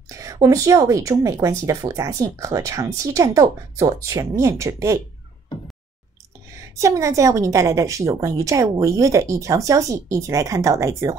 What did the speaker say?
我们需要为中美关系的复杂性和长期战斗做全面准备。下面呢，再要为您带来的是有关于债务违约的一条消息，一起来看到来自。